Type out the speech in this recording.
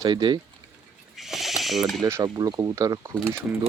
দেই। আল্লাহ দিলে সবগুলো কবুতর খুবই সুন্দর।